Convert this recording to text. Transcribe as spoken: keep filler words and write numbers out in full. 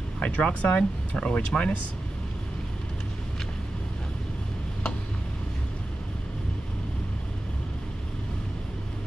Hydroxide, or O H minus.